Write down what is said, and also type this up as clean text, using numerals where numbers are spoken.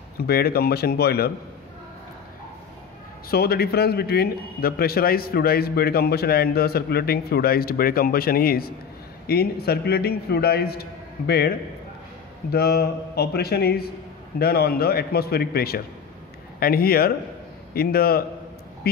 Bed combustion boiler. So the difference between the pressurized fluidized bed combustion and the circulating fluidized bed combustion is, in circulating fluidized bed the operation is done on the atmospheric pressure, and here in the